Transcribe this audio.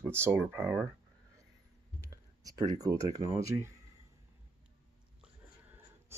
With solar power. It's pretty cool technology.